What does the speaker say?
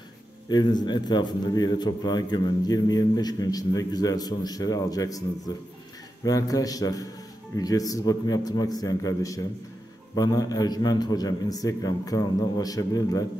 Evinizin etrafında bir yere toprağa gömün. 20-25 gün içinde güzel sonuçları alacaksınızdır. Ve arkadaşlar, ücretsiz bakım yaptırmak isteyen kardeşlerim bana Ercüment Hocam Instagram kanalından ulaşabilirler.